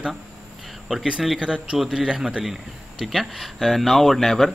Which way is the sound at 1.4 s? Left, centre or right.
Centre.